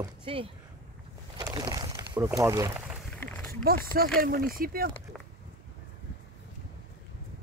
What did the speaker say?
Sí. With a quadro. ¿Vos sos del municipio?